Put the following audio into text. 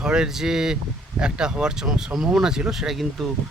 ঝড়ের যে একটা হওয়ার সম্ভাবনা ছিল সেটা কিন্তু